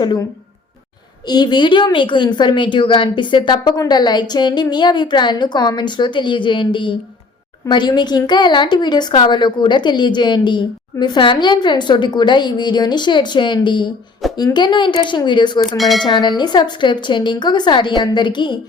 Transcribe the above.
ఈ వీడియో మీకు ఇన్ఫర్మేటివ్గా అనిపిస్తే తప్పకుండా లైక్ చేయండి. మీ అభిప్రాయాలను కామెంట్స్లో తెలియజేయండి. మరియు మీకు ఇంకా ఎలాంటి వీడియోస్ కావాలో కూడా తెలియజేయండి. మీ family and friends తోటి కూడా ఈ వీడియోని షేర్ చేయండి. ఇంకెన్నో ఇంట్రెస్టింగ్ వీడియోస్ కోసం మన ఛానల్ని సబ్స్క్రైబ్ చేయండి. ఇంకొకసారి అందరికీ.